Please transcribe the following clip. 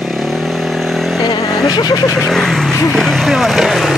Yeah. Feeling.